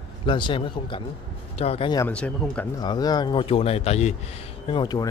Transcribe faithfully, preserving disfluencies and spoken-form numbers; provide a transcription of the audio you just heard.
Lên xem cái khung cảnh cho cả nhà mình xem cái khung cảnh ở ngôi chùa này, tại vì cái ngôi chùa này.